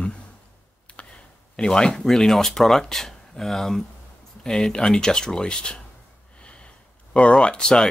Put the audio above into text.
Anyway, really nice product, and only just released. Alright, so